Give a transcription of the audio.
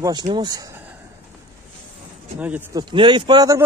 Boshlaymiz. Nega ketib turibdi? Nereye ketib boradir bu?